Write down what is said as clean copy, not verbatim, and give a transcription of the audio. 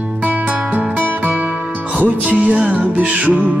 Хоть я без.